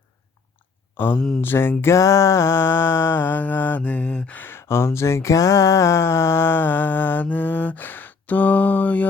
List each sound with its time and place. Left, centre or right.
0.9 s speech: left
1.4 s mantra: left
1.8 s mantra: left